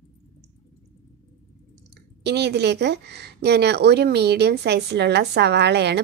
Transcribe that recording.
ഇനി ഇതിലേക്ക് ഞാൻ ഒരു മീഡിയം സൈസിലുള്ള സവാളയാണ്